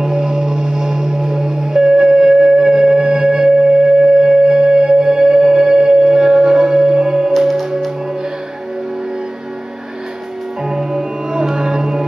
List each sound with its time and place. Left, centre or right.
0.0 s music: centre
7.3 s music: centre
10.6 s music: centre